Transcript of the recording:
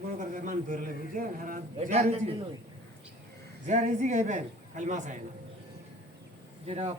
মনে করে যে মান ধরলে বুঝছেন, হ্যাঁ, যে ইজি গাইবেন খালি মাছ আয় না যেটা।